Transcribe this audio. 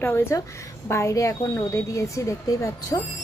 হয়েছে। বাইরে এখন রোদে দিয়েছি, দেখতেই পাচ্ছ।